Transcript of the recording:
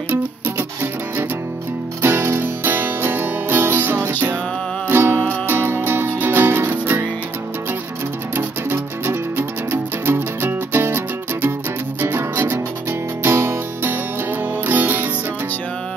Oh, sunshine, won't you let me be free? Oh, sweet sunshine.